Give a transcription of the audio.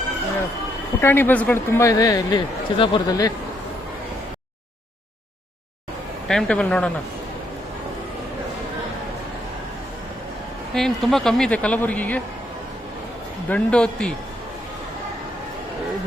ಪುಟಾಣಿ ಬಸ್ಗಳು ತುಂಬ ಇದೆ ಇಲ್ಲಿ ಚಿತ್ತಾಪುರದಲ್ಲಿ. ಟೈಮ್ ಟೇಬಲ್ ನೋಡೋಣ. ಏನು ತುಂಬ ಕಮ್ಮಿ ಇದೆ ಕಲಬುರಗಿಗೆ. ದಂಡೋತಿ.